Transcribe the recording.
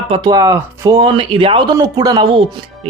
ಅಥವಾ ಫೋನ್ ಇದ್ಯಾವುದನ್ನು ಕೂಡ ನಾವು